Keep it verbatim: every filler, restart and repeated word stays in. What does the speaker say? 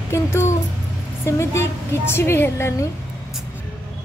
କିନ୍ତୁ ସେମିତି କିଛି ବି ହେଲାନି।